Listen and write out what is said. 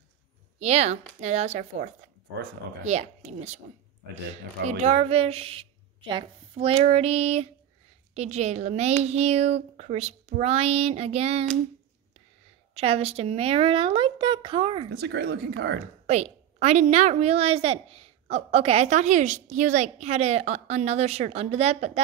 Yeah. No, that was our fourth. Fourth? Okay. Yeah, you missed one. I did. I probably Yu Darvish, Jack Flaherty, DJ LeMahieu, Kris Bryant again, Travis Demeritte. I like that card. That's a great looking card. Wait, I did not realize that. Oh, okay, I thought he was like had another shirt under that, but that.